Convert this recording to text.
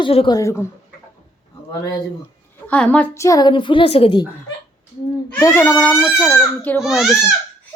জোরে করে এরকম। ভালো হয়ে যাব। হ্যাঁ, আমার চেহারা কেন ফুলেছে দি দেখেন, আমার আম্মুর চেহারা কেন কিরকম হয়ে গেছে।